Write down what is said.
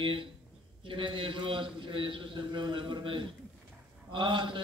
Cele de jos cu cele de sus împreună vorbesc. Astăzi.